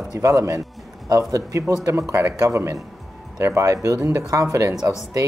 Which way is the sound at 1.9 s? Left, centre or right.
Right.